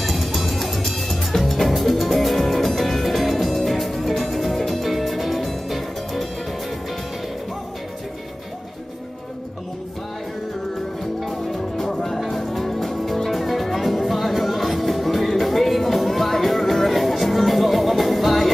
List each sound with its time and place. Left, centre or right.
0.0 s music: centre
11.1 s music: centre